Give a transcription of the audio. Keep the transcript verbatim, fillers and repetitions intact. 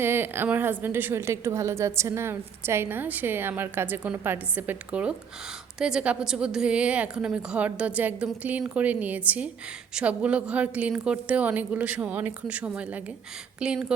আমার হাজব্যান্ডের শরীরটা একটু ভালো যাচ্ছে না, চাই না সে আমার কাজে কোনো পার্টিসিপেট করুক। তো এই যে কাপড় চোপড় ধুয়ে এখন আমি ঘর দরজা একদম ক্লিন করে নিয়েছি। সবগুলো ঘর ক্লিন করতেও অনেকগুলো অনেকক্ষণ সময় লাগে ক্লিন।